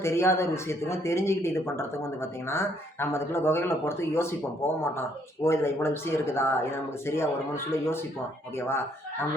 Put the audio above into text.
தெரியாத ஒரு விஷயத்துக்கும் தெரிஞ்சுக்கிட்டு இது பண்ணுறதுக்கும் வந்து பார்த்திங்கன்னா, நம்ம அதுக்குள்ளே குகைக்குள்ளே போகிறதுக்கு யோசிப்போம், போக மாட்டோம். ஓ, இதில் இவ்வளோ விஷயம் இருக்குதா, இது நமக்கு சரியாக வருமானு சொல்லி யோசிப்போம். ஓகேவா? நம்ம.